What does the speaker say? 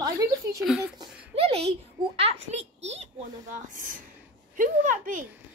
I read the future and it says Lily will actually eat one of us. Who will that be?